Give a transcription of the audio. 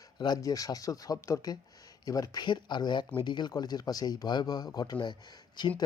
রাজ্যের স্বাস্থ্য দপ্তরকে। এবার ফের আরও এক মেডিকেল কলেজের পাশে এই ভয়াবহ ঘটনায় চিন্তা।